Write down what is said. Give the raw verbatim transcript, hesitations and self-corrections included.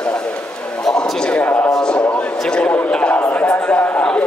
尽量打到球，结果打了三三。